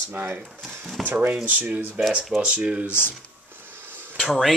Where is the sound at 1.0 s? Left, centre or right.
Right.